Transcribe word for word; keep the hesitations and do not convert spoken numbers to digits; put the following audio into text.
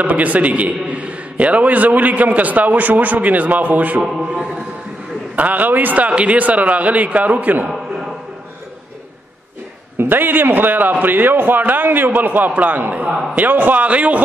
پکې څه لیکې؟ یاره وایي زه ولیکم که ستا وشو وشو، ګینې زما خو وشو. هغه وایي ستا عقیدې سره راغلی کار وکړي. نو دی دې هم خدای را پرېږدي، یو خوا ډانګ دی او بل خوا پړانګ دی، یو خوا هغه یو.